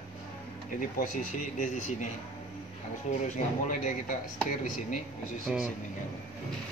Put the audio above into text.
Jadi posisi dia di sini harus lurus, nggak boleh dia kita setir di sini, posisi di sini.